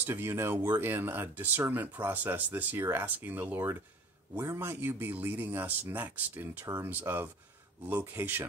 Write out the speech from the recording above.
Of you know, we're in a discernment process this year, asking the Lord, where might you be leading us next in terms of location?